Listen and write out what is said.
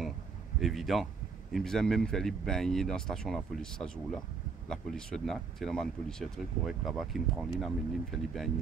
Evidan. Inn bizin mem fer li begne dan stasion lapolis sa zour la. Lapolis Sodnac, ti ena bann polisie tre korek laba ki'nn pran li, inn amenn li, inn fer li begne.